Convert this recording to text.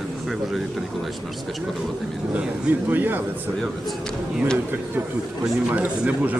Хай вже Віктор Ніколаївич наш Скачко даватиме. Він появиться. Появиться. Ми як-то тут, понимаете, не можемо.